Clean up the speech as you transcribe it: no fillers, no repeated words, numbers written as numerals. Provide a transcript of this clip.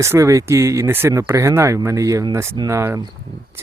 Сливи, які і не сильно пригинаю, у мене є на.